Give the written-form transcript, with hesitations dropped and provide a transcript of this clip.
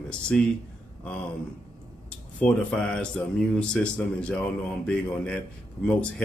C, fortifies the immune system, as y'all know I'm big on that, promotes